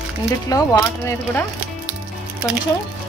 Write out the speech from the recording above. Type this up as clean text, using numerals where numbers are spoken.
ఇందులో వాటర్ అనేది కూడా కొంచెం.